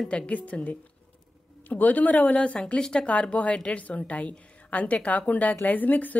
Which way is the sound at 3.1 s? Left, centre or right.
Left.